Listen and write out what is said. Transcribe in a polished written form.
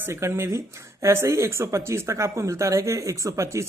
Second में भी। ऐसे ही 125 तक आपको मिलता रहेगा, 125।